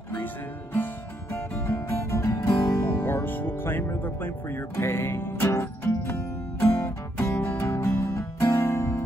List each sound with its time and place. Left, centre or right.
1.3 s guitar: left